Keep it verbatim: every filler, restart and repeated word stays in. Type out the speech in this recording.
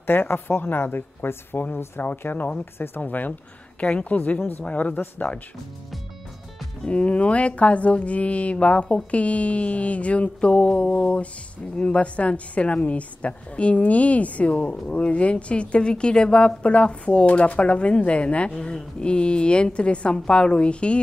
Até a fornada, com esse forno industrial aqui enorme que vocês estão vendo, que é inclusive um dos maiores da cidade. Não é caso de barro que juntou bastante ceramista. Início, a gente teve que levar para fora para vender, né? Uhum. E entre São Paulo e Rio,